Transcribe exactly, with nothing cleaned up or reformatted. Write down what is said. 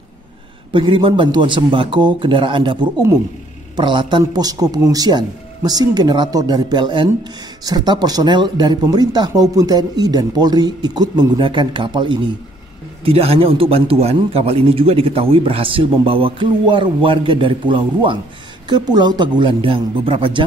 Pengiriman bantuan sembako, kendaraan dapur umum, peralatan posko pengungsian, mesin generator dari P L N, serta personel dari pemerintah maupun T N I dan Polri ikut menggunakan kapal ini. Tidak hanya untuk bantuan, kapal ini juga diketahui berhasil membawa keluar warga dari Pulau Ruang ke Pulau Tagulandang beberapa jam.